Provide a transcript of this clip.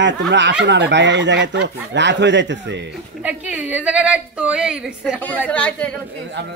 হ্যাঁ, তোমরা আসো না রে ভাই, এই জায়গায় তো রাত হয়ে যাইতেছে। কি এই জায়গায় রাত তো এই রইছে।